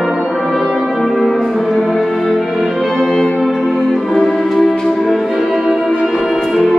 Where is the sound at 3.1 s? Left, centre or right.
Centre.